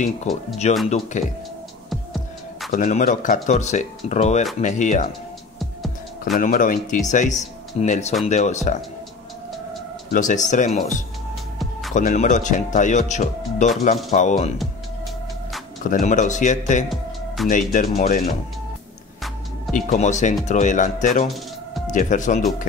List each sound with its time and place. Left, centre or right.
0.0 s speech: left
1.9 s music: centre
2.7 s speech: left
5.6 s music: centre
6.4 s speech: left
10.1 s speech: left
15.8 s speech: left
19.7 s speech: left